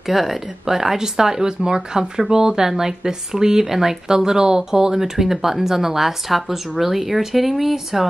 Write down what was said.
good, but I just thought it was more comfortable than like the sleeve, and like the little hole in between the buttons on the last top was really irritating me. So